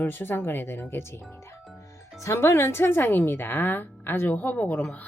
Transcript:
수상권에 드는 개체입니다. 3번은 천상입니다. 아주 호복으로.